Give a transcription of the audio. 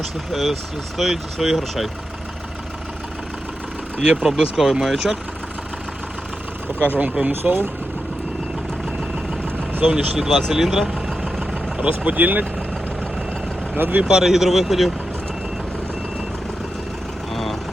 Стоїть своїх грошей. Є проблисковий маячок. Покажу вам примусову. Зовнішні два циліндра. Розподільник на дві пари гідровиходів.